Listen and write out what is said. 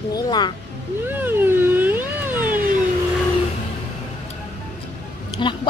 Nila. Enak.